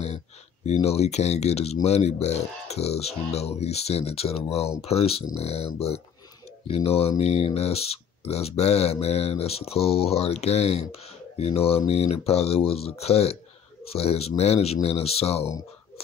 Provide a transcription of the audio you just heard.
And, you know, he can't get his money back because, you know, he sent it to the wrong person, man. But, you know what I mean? That's bad, man. That's a cold-hearted game. You know what I mean? It probably was a cut for his management or something.